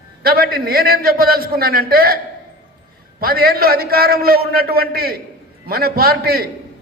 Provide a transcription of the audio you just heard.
కాబట్టి నేనేం చెప్పదలుచుకున్నానంటే, 10 ఏళ్ళు అధికారంలో ఉన్నటువంటి మన పార్టీ.